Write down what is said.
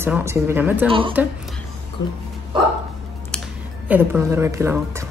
Se no si sveglia a mezzanotte. E dopo non dorme più la notte.